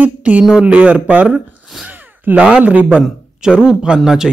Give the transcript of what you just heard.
तीनों लेयर पर लाल रिबन जरूर बांधना चाहिए।